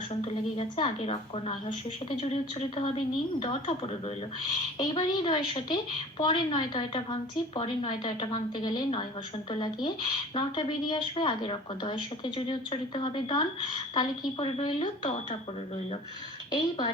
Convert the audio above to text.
হসন্ত লেগে গেছে, আগের অক্ষর নয় হস্যের সাথে জুড়ে উচ্চারিত হবে নিন, দটা পড়ে রইল। এইবার এই দয়ের সাথে পরের নয় দয়টা ভাঙছি, পরের নয় দয়টা ভাঙতে গেলে নয় হসন্ত লাগিয়ে নটা বেরিয়ে আসবে, আগের অক্ষর দয়ের সাথে জুড়ে উচ্চারিত হবে দন, তাহলে কি পড়ে রইল? তটা পড়ে রইল। এইবার।